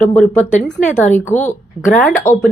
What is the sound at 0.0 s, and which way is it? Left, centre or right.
Speech, centre.